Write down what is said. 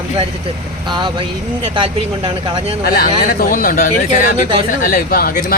സംസാരിച്ചിട്ട് ഇന്ന താല്പര്യം കൊണ്ടാണ് കളഞ്ഞതെന്ന് അല്ല, അങ്ങനെ തോന്നുന്നുണ്ടോ? എന്ന് വെച്ചാൽ എനിക്കതൊന്നും ബിഗ് ബോസ് അല്ല, ഇപ്പൊ അഖിൽ.